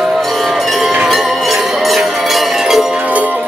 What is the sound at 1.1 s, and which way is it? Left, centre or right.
Music, centre.